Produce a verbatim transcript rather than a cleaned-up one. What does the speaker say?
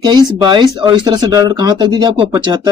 इक्कीस, बाईस और इस तरह से डॉट कहाँ तक दीजिए आपको पचहत्तर।